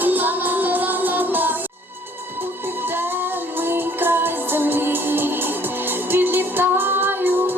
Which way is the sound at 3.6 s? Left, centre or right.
Right.